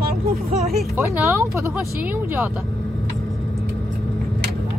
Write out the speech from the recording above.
Não foi. Foi não, foi do Ranchinho, idiota.